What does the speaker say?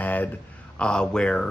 Ad where